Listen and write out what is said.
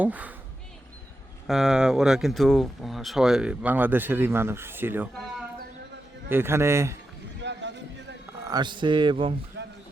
ওরা কিন্তু সবাই বাংলাদেশেরই মানুষ ছিল। এখানে আসছে এবং।